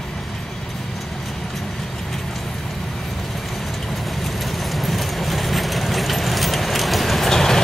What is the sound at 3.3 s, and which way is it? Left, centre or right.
Vehicle, centre.